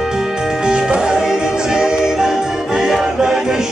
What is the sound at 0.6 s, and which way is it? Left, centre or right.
Music, centre.